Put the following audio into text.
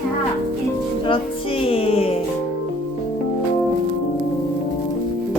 그렇지.